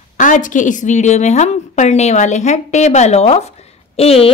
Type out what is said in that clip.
आज के इस वीडियो में हम पढ़ने वाले हैं table of A।